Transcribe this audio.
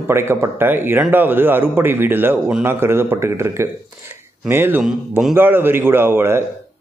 படைக்கப்பட்ட இரண்டாவது அறுபடை வீடுல ஒன்றா கருதப்பட்டுக்கிட்டு இருக்கு. மேலும் வங்காள விரிகுடாவோட